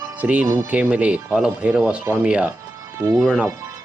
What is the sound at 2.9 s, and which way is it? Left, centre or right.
Speech, right.